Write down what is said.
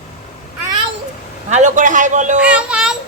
ভালো করে হাই বলো।